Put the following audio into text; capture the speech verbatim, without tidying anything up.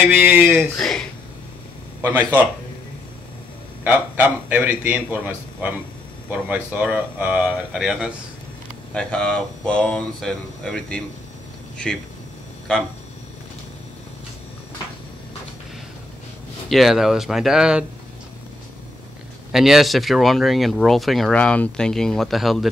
Maybe for my store. Come, come everything for my um, for my store, uh, Ariana's. I have phones and everything cheap. Come. Yeah, that was my dad. And yes, if you're wondering and rolfing around thinking what the hell did